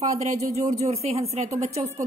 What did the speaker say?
Father है जो जोर जोर से हंस रहा है, तो बच्चा उसको।